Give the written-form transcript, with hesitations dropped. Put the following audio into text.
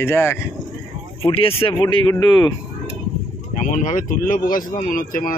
এই দেখ পুটি এসছে, পুটি গুড্ডু। এমন ভাবে তুললো বোকা মনে হচ্ছে। মানে।